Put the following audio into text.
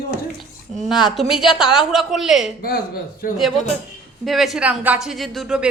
না, তুমি যা তাড়াহুড়া করলে। ব্যাস ব্যাস, দেবো তো ভেবেছিলাম গাছে যে দুটো।